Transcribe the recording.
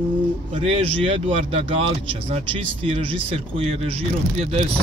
U režiji Eduarda Galića, znači isti režiser koji je režirao.